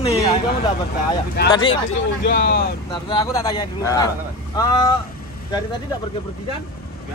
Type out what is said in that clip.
Nih, kamu udah percaya. Tadi Bentar, aku tak tanya dulu. Dari tadi tidak pergi-pergi kan?